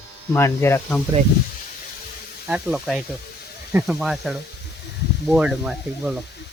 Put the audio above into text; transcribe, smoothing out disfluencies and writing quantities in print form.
માન જરાક સંભળાય. આટલો કાઢ્યો માસડો બોર્ડમાંથી, બોલો.